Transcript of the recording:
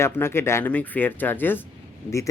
আপনাকে dynamic fair charges দিতে।